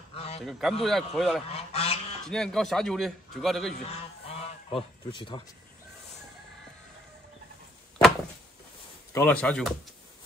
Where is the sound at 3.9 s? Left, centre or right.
Left.